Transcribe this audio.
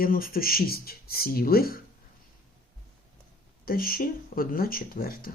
96 цілих та ще 1 четверта.